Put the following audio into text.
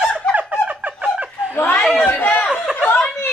Why is that funny?